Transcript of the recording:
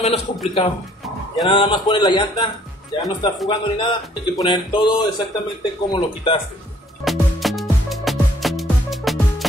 Menos complicado. Ya nada más pones la llanta, ya no está jugando ni nada. Hay que poner todo exactamente como lo quitaste.